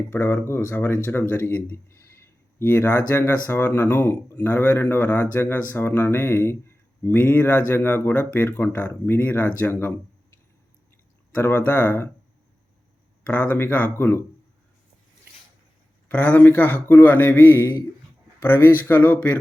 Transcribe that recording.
ఇప్పటి వరకు సవరించడం జరిగింది. ఈ రాజ్యాంగ సవరణను 42వ రాజ్యాంగ సవరణని మినీ రాజ్యాంగం కూడా పేర్కొంటారు. మినీ రాజ్యాంగం. తర్వాత ప్రాథమిక హక్కులు. ప్రాథమిక హక్కులు అనేవి ప్రవేశికలో.